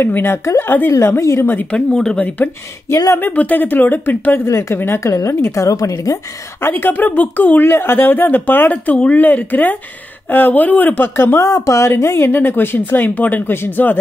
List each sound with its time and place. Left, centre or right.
0.0 s a woman's voice: left
0.9 s a woman's voice: left
1.7 s speech: centre
2.1 s speech: left
4.5 s a woman's voice: left
5.6 s a woman's voice: left
6.6 s speech: left